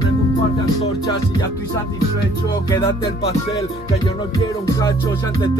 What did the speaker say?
Prendo un par de antorchas y ya estoy satisfecho. Quédate el pastel, que yo no quiero un cacho. Si antes te